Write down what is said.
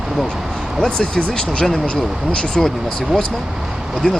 Продовжимо. Але це фізично вже неможливо, тому що сьогодні у нас є 8, 11.